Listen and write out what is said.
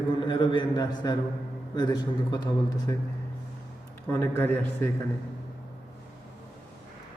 দেখুন আরবিয়ানরা আসছে, আরো এদের সঙ্গে কথা বলতেছে। অনেক গাড়ি আসছে এখানে।